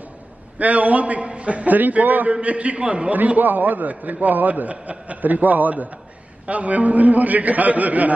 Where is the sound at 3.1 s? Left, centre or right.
Right.